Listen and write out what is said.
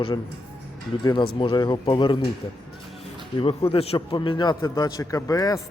Людина зможе його повернути. І виходить, щоб поміняти датчик АБС,